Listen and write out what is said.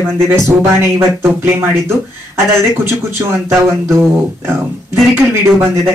ಬಂದಿದೆ, ಸೋಬಾನೆ ಇವತ್ತು ಪ್ಲೇ ಮಾಡಿದ್ದು. ಅದಲ್ಲದೆ ಕುಚು ಕುಚು ಅಂತ ಒಂದು ಲಿರಿಕಲ್ ವಿಡಿಯೋ ಬಂದಿದೆ.